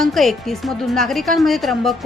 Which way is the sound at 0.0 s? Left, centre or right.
Centre.